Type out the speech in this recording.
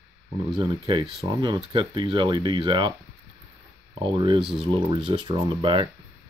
when it was in the case. So I'm going to cut these LEDs out. All there is is a little resistor on the back.